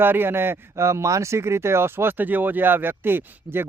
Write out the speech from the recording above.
અને માનસિક રીતે અસ્વસ્થ જેવો જે આ વ્યક્તિ જે.